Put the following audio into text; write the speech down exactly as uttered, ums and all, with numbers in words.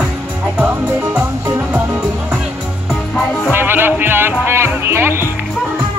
Hij kan dit dansje nog lang niet. Hij Over achttien jaar voor los.